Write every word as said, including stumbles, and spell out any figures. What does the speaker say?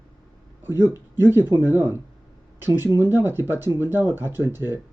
여, 여기 보면은 중심 문장과 뒷받침 문장을 갖춰 이제.